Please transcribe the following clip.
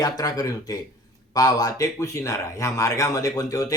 यात्रा करीत होते. पावाते कुशीनारा, ह्या मार्गामध्ये कोणते होते?